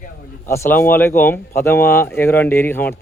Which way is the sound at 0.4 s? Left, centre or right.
Centre.